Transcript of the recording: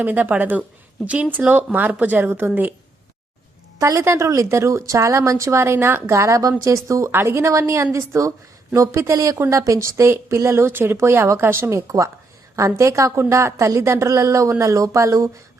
మీద పడదు. జీన్స్లో మార్పు జరుగుతుంది. తల్లిదండ్రులిద్దరూ చాలా మంచివారైనా గారాబం చేస్తూ అడిగినవన్నీ అందిస్తూ నొప్పి తెలియకుండా పెంచితే పిల్లలు చెడిపోయే అవకాశం ఎక్కువ. అంతేకాకుండా తల్లిదండ్రులలో ఉన్న లోపాలు